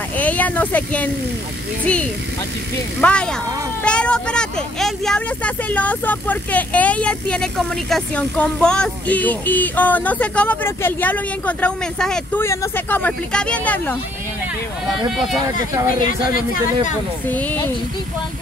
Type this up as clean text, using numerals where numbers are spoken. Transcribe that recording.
Ella no sé quién. Sí. Vaya. Pero espérate, el diablo está celoso porque ella tiene comunicación con vos y o no sé cómo, pero que el diablo había encontrado un mensaje tuyo, no sé cómo. Explica bien, diablo. La vez pasada que estaba revisando mi teléfono. Sí.